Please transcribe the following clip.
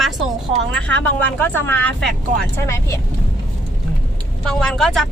มาส่งของนะคะ บางวันก็จะมาแฟกก่อนใช่ไหมพี่ บางวันก็จะ